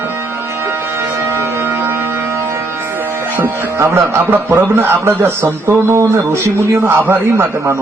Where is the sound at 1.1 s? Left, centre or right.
Right.